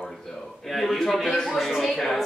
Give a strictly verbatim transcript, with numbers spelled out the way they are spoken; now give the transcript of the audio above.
Though. Have you ever Yeah, you can talked to They would take cats?